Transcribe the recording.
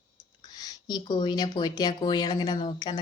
ഈ കോഴിനെ പോറ്റി ആ കോഴികളെങ്ങനെ നോക്കുക.